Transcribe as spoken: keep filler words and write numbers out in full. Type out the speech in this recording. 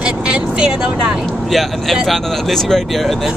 And M Fan oh nine. Yeah, and M Fan, Lizzie Radio, and